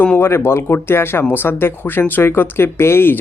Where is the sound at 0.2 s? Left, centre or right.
Left.